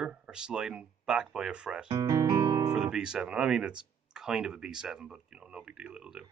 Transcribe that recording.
Or sliding back by a fret for the B7. I mean, it's kind of a B7, but you know, no big deal, it'll do.